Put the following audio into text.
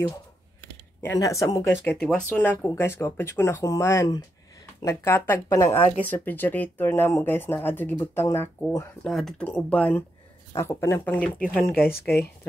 Yan ha sa mo, guys, kay tiwaso na ako, guys, kay pa ko na human. Nagkatag pa ng agi sa refrigerator na mo, guys, na adto gibutang nako na ditong uban. Ako pa nang panglimpyuhan, guys, kay.